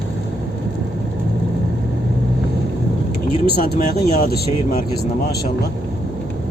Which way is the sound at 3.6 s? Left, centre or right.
Left.